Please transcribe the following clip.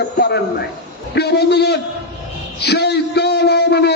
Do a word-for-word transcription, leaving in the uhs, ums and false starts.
পারেন নাই। প্রিয় বন্ধুগণ, সেই দল।